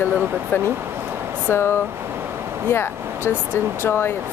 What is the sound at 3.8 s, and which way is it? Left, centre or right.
Speech, left.